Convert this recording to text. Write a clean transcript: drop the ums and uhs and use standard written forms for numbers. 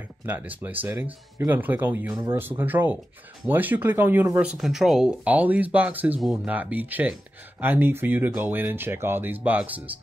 Not display settings. You're going to click on universal control. Once you click on universal control, all these boxes will not be checked. I need for you to go in and check all these boxes.